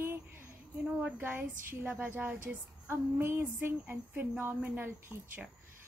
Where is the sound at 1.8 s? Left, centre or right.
Right.